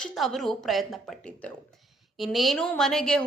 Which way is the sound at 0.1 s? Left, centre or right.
Centre.